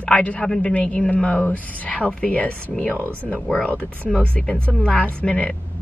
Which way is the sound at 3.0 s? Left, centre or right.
Right.